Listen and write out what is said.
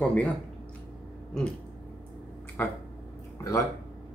Có một miếng à? Ừ. Thôi, vậy thôi.